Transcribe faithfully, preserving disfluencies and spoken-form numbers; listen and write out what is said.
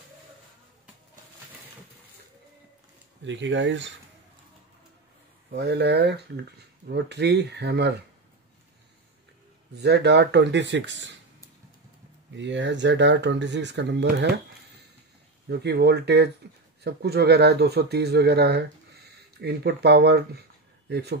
देखिए guys, oil है rotary hammer Z R twenty six, ये है Z R twenty six का नंबर है, जो कि वोल्टेज सब कुछ वगैरह है, दो सौ तीस वगैरह है, इनपुट पावर एक सौ।